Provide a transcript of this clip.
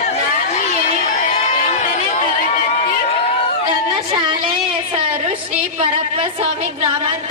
ನಾನು 8ನೇ ತರಗತಿ. ನನ್ನ ಶಾಲೆಯ ಹೆಸರು ಶ್ರೀ ಪರಪ್ಪಸ್ವಾಮಿ ಗ್ರಾಮಾಂತರ.